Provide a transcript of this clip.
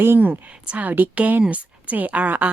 ง ชาลส์ ดิกเกนส์ J.R.R.